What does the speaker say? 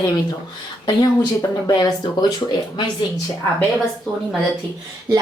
મિત્રો, અહીંયા હું જે તમને બે વસ્તુ કહું છું એ અમેઝિંગ છે. આ બે વસ્તુઓની મદદથી.